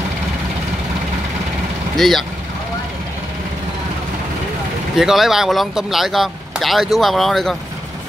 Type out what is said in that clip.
Gì vậy? Vậy con lấy ba bò lon tum lại con. Trả cho chú ba bò lon đi con.